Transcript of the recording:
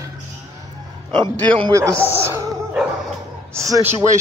I'm dealing with the situation.